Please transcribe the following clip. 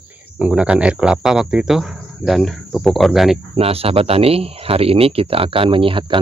Menggunakan air kelapa waktu itu dan pupuk organik. Nah sahabat tani, hari ini kita akan menyehatkan